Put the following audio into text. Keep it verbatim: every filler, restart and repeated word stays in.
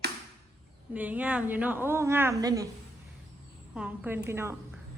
นี่งามอยู่เนาะโอ้งามเด้อนี่ ห้องเพิ่นพี่น้อง.